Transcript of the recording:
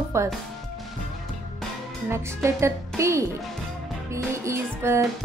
Next letter P. P is for